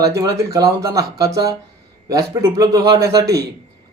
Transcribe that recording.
राज्यभरातील कलावंतांना हक्काचा व्यासपीठ उपलब्ध होण्यासाठी.